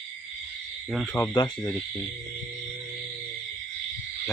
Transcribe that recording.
এখানে শব্দ আসছে দেখি।